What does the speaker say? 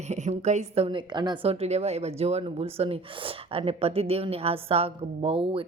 હું કહીશ તમને આના શોર્ટ વિડીયોમાં, એમાં જોવાનું ભૂલશો નહીં. અને પતિદેવને આ શાક બહુ.